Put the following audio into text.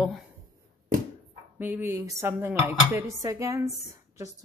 Maybe something like 30 seconds just to